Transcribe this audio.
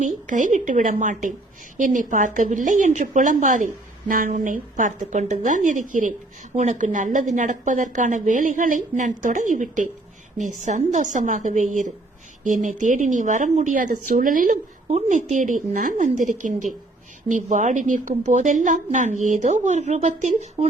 கைவிட்டு விட மாட்டேன். என்னை பார்க்கவில்லை என்று புலம்பாதே. நான் உன்னை பார்த்து கொண்டுதான் இருக்கிறேன். உனக்கு நல்லது நடப்பதற்கான வேலைகளை நான் தொடங்கிவிட்டேன். நீ சந்தோஷமாகவே இரு. என்னை தேடி நீ வர முடியாத சூழலிலும் உன்னை தேடி நான் வந்திருக்கின்றேன். நீ வாடி நிற்கும் போதெல்லாம் நான் ஏதோ ஒரு ரூபத்தில் உன்